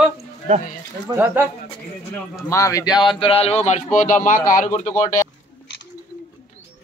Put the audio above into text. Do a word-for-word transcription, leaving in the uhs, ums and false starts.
అమ్మా విద్యావంతురాలు మర్చిపోద్దమ్మా, కారు గుర్తుకోటే.